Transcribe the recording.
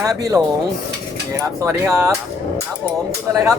พี่หลงนี่ครับ สวัสดีครับ ครับผมคุณอะไรครับ